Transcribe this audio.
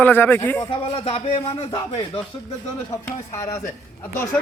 বলা যাবে কি? কথা বলা যাবে মানে যাবে, দর্শকদের জন্য সবসময় ছাড় আছে। আর দর্শক।